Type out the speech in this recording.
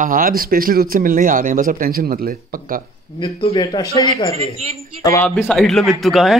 हाँ, अब स्पेशली तुझसे मिलने ही आ रहे हैं, बस अब टेंशन मत ले, पक्का। मित्तू बेटा सही कर रहे हैं। अब आप भी साइड लो, मित्तू कहाँ है?